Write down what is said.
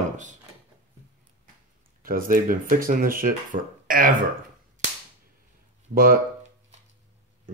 Because they've been fixing this shit forever. But